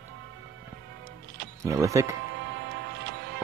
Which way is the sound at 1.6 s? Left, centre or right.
Centre.